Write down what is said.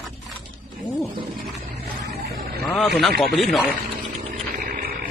ໂອ້ ໂຕໜັງກອບອີ່ຫຼີພີ່ນ້ອງເອີຍ.